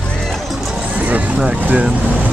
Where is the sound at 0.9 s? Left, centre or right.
Right.